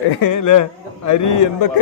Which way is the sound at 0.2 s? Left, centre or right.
Left.